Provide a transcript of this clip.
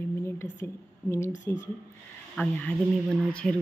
Minutes ହେଇଛେ। ଆଉ ଇହାଦେ ମୁଇଁ ବନଉଛେ।